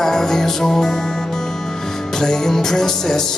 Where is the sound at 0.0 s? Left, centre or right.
Centre.